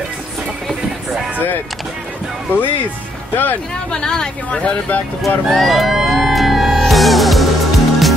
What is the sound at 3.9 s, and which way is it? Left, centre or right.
Speech, centre.